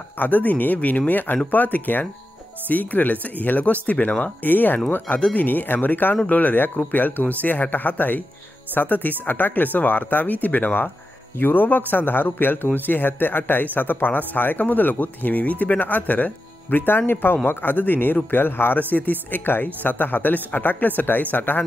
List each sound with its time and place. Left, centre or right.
0.2 s a man's voice: left